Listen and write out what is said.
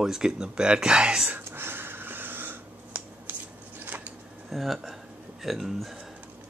Always getting the bad guys. Yeah, and.